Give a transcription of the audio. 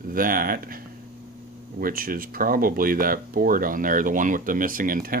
That, which is probably that board on there, the one with the missing antenna.